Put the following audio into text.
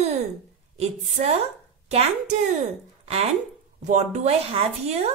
It's a candle. And what do I have here?